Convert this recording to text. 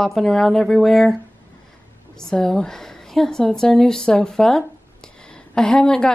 Flopping around everywhere. So yeah, so it's our new sofa. I haven't got